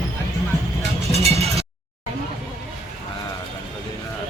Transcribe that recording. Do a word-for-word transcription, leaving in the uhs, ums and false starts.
हा, गणपती ना.